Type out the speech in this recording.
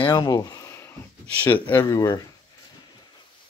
Animal shit everywhere.